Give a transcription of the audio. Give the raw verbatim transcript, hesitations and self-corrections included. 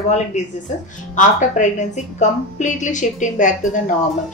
Metabolic diseases after pregnancy completely shifting back to the normal.